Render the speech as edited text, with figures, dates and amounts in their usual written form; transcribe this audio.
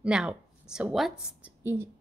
Now, so what's